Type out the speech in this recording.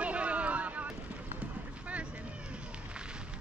Pääsen.